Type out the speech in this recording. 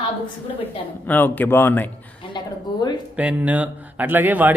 ఆ బుక్స్ కూడా పెట్టాను. ఓకే, బాగున్నాయి. అండ్ అక్కడ గోల్డ్ పెన్. అట్లాగే వాడి.